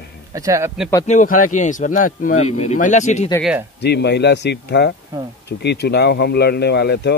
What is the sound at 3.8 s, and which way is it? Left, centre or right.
Speech, left.